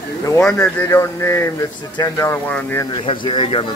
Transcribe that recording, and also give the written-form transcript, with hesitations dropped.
The one that they don't name, that's the $10 one on the end that has the egg on the